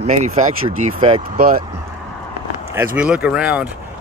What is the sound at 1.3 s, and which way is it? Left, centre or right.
Speech, right.